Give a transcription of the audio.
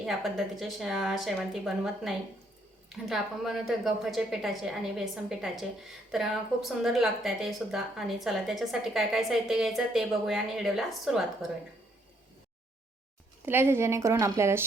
ह्या पद्धतीचे शेवंती बनवत नाही. तर आपण बनवतो गव्हाच्या पिठाचे आणि बेसन पिठाचे, तर खूप सुंदर लागत आहे ते सुद्धा. आणि चला, त्याच्यासाठी काय काय साहित्य घ्यायचं ते बघूया आणि व्हिडिओला सुरुवात करूया. त्याला जेणेकरून आपल्याला.